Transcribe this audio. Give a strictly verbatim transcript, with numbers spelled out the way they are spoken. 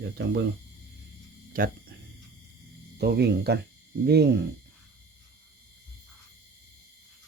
ดี๋ยวจังเบิ้ง จัด ตัววิ่งกัน วิ่ง